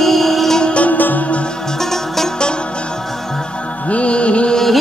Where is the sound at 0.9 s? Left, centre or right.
Left.